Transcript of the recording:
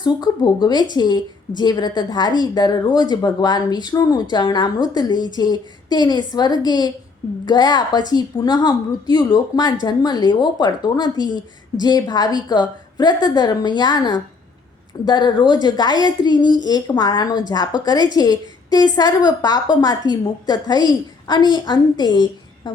સુખ ભોગવે છે. જે વ્રતધારી દરરોજ ભગવાન વિષ્ણુનું ચરણામૃત લે છે તેને સ્વર્ગે ગયા પછી પુનઃ મૃત્યુલોકમાં જન્મ લેવો પડતો નથી. જે ભાવિક વ્રત દરમિયાન દરરોજ ગાયત્રીની એક માળાનો જાપ કરે છે તે સર્વ પાપમાંથી મુક્ત થઈ અને અંતે.